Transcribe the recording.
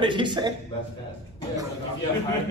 Did you say? Left test. Yeah, like if you have high.